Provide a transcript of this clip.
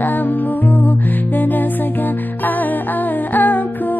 Dan rasakan aku.